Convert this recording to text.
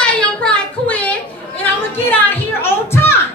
Say them right quick, and I'm going to get out of here on time.